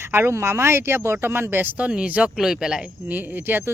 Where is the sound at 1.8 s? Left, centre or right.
Right.